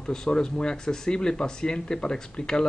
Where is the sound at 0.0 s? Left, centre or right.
Centre.